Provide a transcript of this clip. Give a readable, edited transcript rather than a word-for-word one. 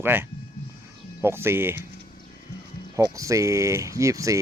ไง64 64 24